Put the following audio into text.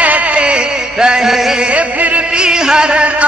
कहते रहे, फिर भी हर।